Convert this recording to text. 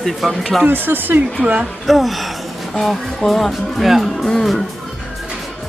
Det er fucking klamt. Du er så syg, du er. Åh, røderen. Ja.